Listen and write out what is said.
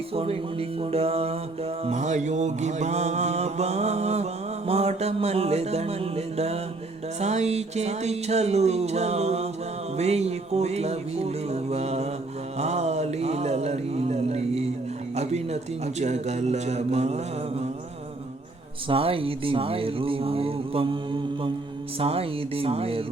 కొండ, మాయోగి బాబా మాట మల్లెదండ, సాయి చేతి చలువ 1000 కోట్ల విలువ, ఆ లీలలన్నీ అభినతించగలమా? సాయి దివ్య రూపం, సాయి దివ్య.